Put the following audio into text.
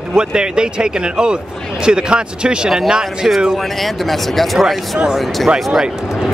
What they taken an oath to the Constitution and not to foreign and domestic. That's what I swore into. Right, right.